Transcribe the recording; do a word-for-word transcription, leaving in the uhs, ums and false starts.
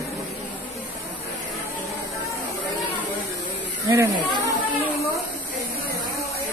Miren eso.